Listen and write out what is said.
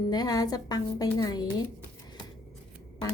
นะคะ จะปังไปไหน